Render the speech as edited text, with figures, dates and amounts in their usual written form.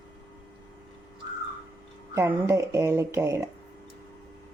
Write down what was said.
2 ഏലക്ക ഇടാം.